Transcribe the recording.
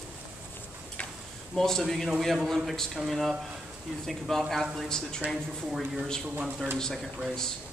Most of you, you know, we have Olympics coming up. You think about athletes that train for 4 years for one 30-second race.